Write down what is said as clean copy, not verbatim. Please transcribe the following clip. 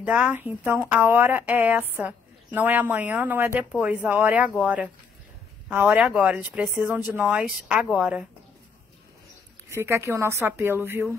Então a hora é essa. Não é amanhã, não é depois, a hora é agora. A hora é agora, eles precisam de nós agora. Fica aqui o nosso apelo, viu?